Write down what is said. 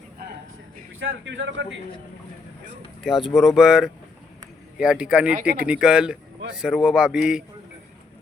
त्याचबरोबर या ठिकाणी टेक्निकल सर्व बाबी.